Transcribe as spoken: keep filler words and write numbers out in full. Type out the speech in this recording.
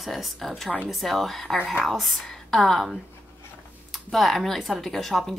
Process of trying to sell our house. Um, but I'm really excited to go shopping.